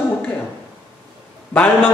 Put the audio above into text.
못해요. 말만.